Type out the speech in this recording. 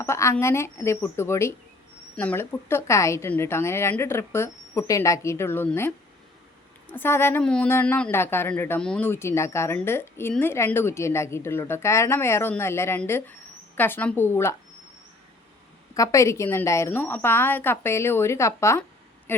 അപ്പോൾ അങ്ങനെ ഇതേ പുട്ടുപൊടി നമ്മൾ പുട്ടൊക്കെ ആയിട്ടുണ്ട് കേട്ടോ. അങ്ങനെ 2 ട്രിപ്പ് പുട്ടേ ഉണ്ടാക്കിയിട്ടുള്ളൂ ഇന്ന്. സാധാരണ 3 എണ്ണം ഉണ്ടാക്കാറുണ്ട് കേട്ടോ, 3 കുറ്റി ഉണ്ടാക്കാറുണ്ട്. ഇന്ന് 2 കുറ്റി ഉണ്ടാക്കിയിട്ടുള്ളൂ കേട്ടോ. കാരണം വേറെ ഒന്നുമല്ല, 2 കഷ്ണം പൂള കപ്പ ഇരിക്കുന്നുണ്ടായിരുന്നു. അപ്പോൾ ആ കപ്പയിൽ ഒരു കപ്പ